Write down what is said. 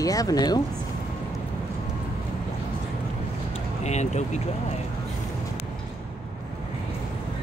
Avenue and Dobie Drive.